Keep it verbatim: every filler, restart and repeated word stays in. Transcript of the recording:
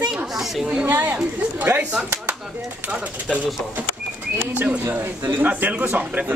Sing. Yeah, yeah. Guys, Telugu song. Telugu song.